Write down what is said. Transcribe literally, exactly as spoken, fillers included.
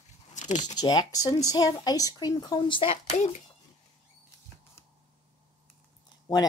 Does Jackson's have ice cream cones that big? When